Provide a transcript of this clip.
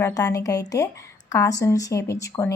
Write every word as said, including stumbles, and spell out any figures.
వ్రతానికైతే కాసుని చేపించుకొని.